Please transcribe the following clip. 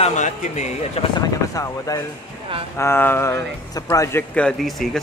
Salamat kay May at saka sa kanyang asawa dahil sa Project DC.